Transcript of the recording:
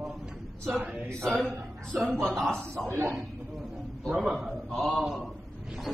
雙棍打手啊！有問題。哦。